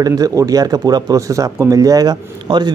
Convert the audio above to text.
Button से OTR का पूरा प्रोसेस आपको मिल जाएगा। और इस